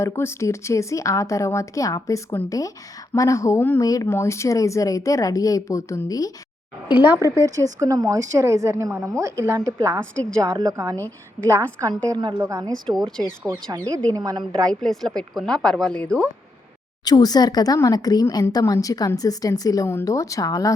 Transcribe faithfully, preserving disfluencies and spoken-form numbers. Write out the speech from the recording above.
వరకు స్టిర్ చేసి ఆ తర్వాతకి ఆపేసుకుంటే మన home made moisturiser అయితే రెడీ అయిపోతుంది. ఇలా ప్రిపేర్ చేసుకున్న మాయిశ్చరైజర్ని మనము ఇలాంటి ప్లాస్టిక్ జార్లో కానీ గ్లాస్ కంటైనర్లో కానీ స్టోర్ చేసుకోవచ్చండి. దీన్ని మనం డ్రై ప్లేస్లో పెట్టుకున్నా పర్వాలేదు. చూసారు కదా, మన క్రీమ్ ఎంత మంచి కన్సిస్టెన్సీలో ఉందో, చాలా.